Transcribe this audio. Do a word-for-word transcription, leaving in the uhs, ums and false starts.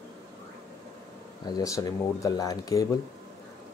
I just removed the LAN cable.